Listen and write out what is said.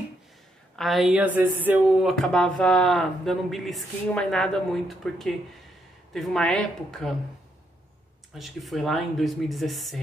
Aí, às vezes, eu acabava dando um belisquinho, mas nada muito, porque teve uma época, acho que foi lá em 2017,